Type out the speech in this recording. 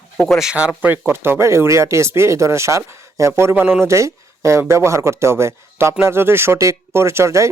পুকুরে সার প্রয়োগ করতে হবে, ইউরিয়া, টিএসপি এই ধরনের সার পরিমাণ অনুযায়ী ব্যবহার করতে হবে। তো আপনার যদি সঠিক পরিচর্যায়।